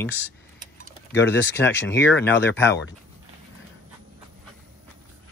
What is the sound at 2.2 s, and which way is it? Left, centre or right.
Speech, centre.